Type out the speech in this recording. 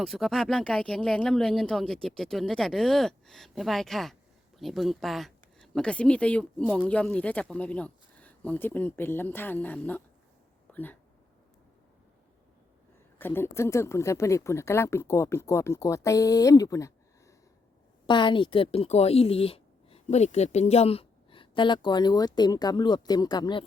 สุขภาพร่างกายแข็งแรงร่ำรวยเงินทองอย่าเจ็บอย่าจนนะจ้ะเด้อบ๊ายบายค่ะในเบิงปลามันก็สิมีแต่อยู่หม่องยอมนี่เด้อจ้ะพ่อแม่พี่น้องหม่องที่เป็นลำธารน้ำเนาะ พุ่นนะ คันเทิงๆพุ่นคันเพิ่นเด็กพุ่นน่ะกำลังเป็นกอเป็นกอเป็นกอเต็มอยู่พุ่นน่ะ ปลานี่เกิดเป็นกออีหลี บ่ได้เกิดเป็นหย่อมแต่ละกอนี่โว้ยเต็มกำรวบเต็มกำเลย